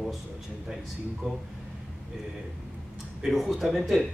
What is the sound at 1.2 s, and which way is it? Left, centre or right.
Speech, centre.